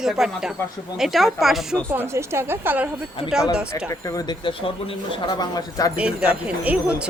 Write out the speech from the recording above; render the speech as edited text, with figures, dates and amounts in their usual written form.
দোপাট্টা, এটাও 550 টাকা, কালার হবে টোটাল 10টা। একটা একটা করে দেখতে সর্বনিম্ন সারা বাংলাদেশে 4 এই দেখেন, এই হচ্ছে।